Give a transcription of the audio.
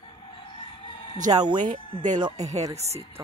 Yahweh de los ejércitos.